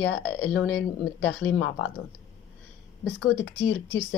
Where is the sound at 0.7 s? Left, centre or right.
Left.